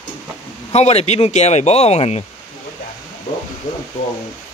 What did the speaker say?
เฮาบ่ได้ปิดกุญแจไว้บ่ว่าหั่น บ่ กูกำลังตอง